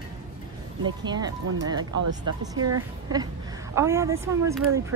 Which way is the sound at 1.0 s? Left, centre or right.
Centre.